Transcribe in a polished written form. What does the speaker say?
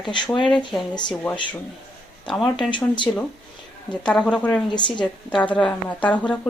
তাকে শোয়ে রেখে আমি গেছি ওয়াশরুমে। তো আমারও টেনশন ছিল যে তাড়াহুড়া করে আমি গেছি, যে তাড়াহুড়া।